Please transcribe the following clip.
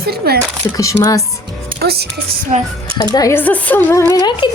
Mı? Sıkışmaz. Bu sıkışmaz. Hadi Ayaz aslanım merak.